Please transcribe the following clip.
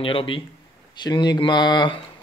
Nie robi. Silnik ma.